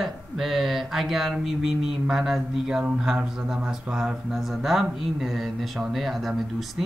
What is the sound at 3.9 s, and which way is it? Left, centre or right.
Speech, centre.